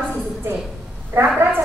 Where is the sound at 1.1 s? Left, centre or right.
Right.